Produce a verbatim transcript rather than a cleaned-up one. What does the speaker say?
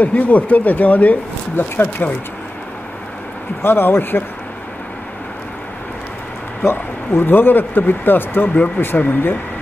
ही गोष्ट त्याच्यामध्ये लक्षात ठेवायची, ती फार आवश्यक. तर ऊर्ध्वग रक्तपित्त असतं ब्लड प्रेशर म्हणजे.